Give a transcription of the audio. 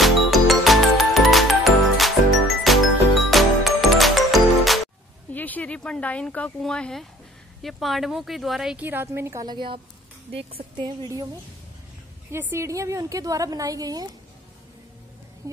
ये श्री पंडाइन का कुआं है। ये पांडवों के द्वारा एक ही रात में निकाला गया, आप देख सकते हैं वीडियो में। ये सीढ़ियां भी उनके द्वारा बनाई गई हैं।